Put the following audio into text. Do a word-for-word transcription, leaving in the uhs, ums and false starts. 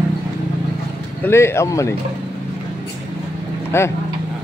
Dali, am maning. Eh.